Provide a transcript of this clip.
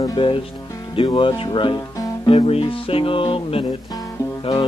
Best to do what's right every single minute. 'Cause